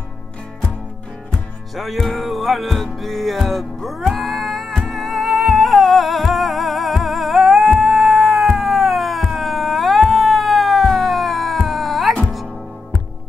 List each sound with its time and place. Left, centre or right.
1.8 s music: centre